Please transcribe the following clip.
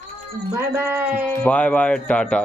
Bye bye. Bye bye, Tata.